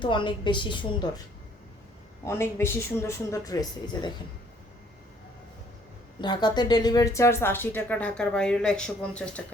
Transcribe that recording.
অনেক বেশি সুন্দর, অনেক বেশি সুন্দর সুন্দর ড্রেস। এই যে দেখেন, ঢাকাতে ডেলিভারি চার্জ 80 টাকা, ঢাকার বাইরে হলো 150 টাকা।